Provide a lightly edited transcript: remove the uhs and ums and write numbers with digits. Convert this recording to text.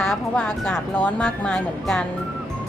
เพราะว่าอากาศร้อนมากมายเหมือนกัน